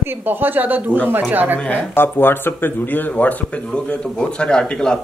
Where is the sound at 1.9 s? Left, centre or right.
Left.